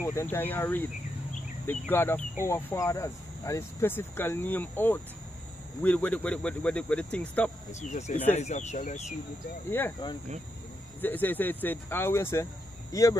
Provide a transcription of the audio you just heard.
Out, anytime you read the God of our fathers and his specific name out where the thing stop. The scripture say, Isaac shall thy seed be called. Yeah. Say, I always say, Abraham.